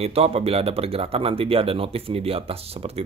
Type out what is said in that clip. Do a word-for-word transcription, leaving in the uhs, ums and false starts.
Itu apabila ada pergerakan nanti dia ada notif nih di atas seperti.